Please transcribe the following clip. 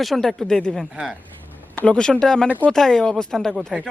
লোকেশনটা একটু দিয়ে দিবেন। হ্যাঁ, লোকেশনটা মানে কোথায়, এই অবস্থানটা কোথায়?